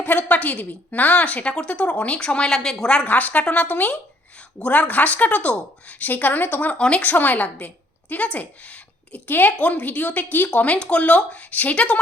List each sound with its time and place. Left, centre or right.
0.0 s a woman's voice: left; by 3.1 s centre
3.1 s a woman's voice: left
6.7 s speech: left
7.1 s a woman's voice: left